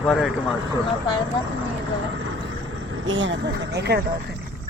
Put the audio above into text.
পরে একটু মাছ করবো। এখানে দরকার নেই, এখানে দরকার নেই।